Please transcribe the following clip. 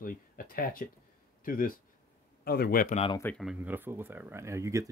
Attach it to this other weapon. I don't think I'm even going to fool with that right now. You get the